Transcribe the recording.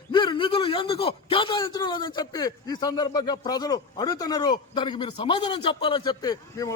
మీరు నిధులు ఎందుకు కేటాయించడం లేదని చెప్పి ఈ సందర్భంగా ప్రజలు అడుగుతున్నారు. దానికి మీరు సమాధానం చెప్పాలని చెప్పి మేము.